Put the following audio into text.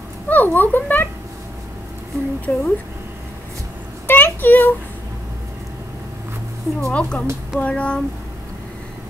Oh, welcome back, Blue Toad. Thank you. You're welcome, but.